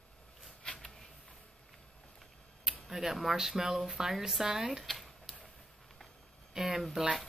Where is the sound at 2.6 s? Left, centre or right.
Centre.